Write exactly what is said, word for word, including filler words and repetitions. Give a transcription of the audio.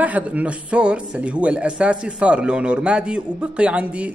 لاحظ انه ال source اللي هو الأساسي صار لونه رمادي وبقي عندي.